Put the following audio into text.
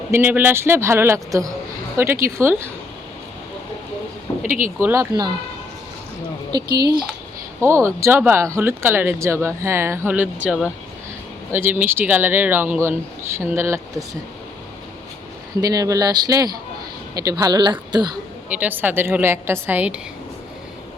দিনের বেলা আসলে ভালো লাগতো। ওইটা কি ফুল? এটা কি গোলাপ না এটা কি? ও জবা, হলুদ কালারের জবা। হ্যাঁ, হলুদ জবা। ওই যে মিষ্টি কালারের রঙ্গন, সুন্দর লাগতেছে। দিনের বেলা আসলে একটু ভালো লাগতো। এটা ছাদের হলো একটা সাইড।